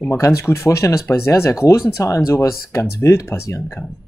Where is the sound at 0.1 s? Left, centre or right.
Left.